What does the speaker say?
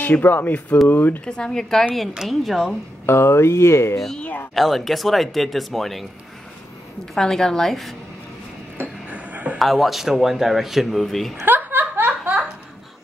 She brought me food. Because I'm your guardian angel. Oh yeah. Yeah. Ellen, guess what I did this morning? You finally got a life? I watched the One Direction movie.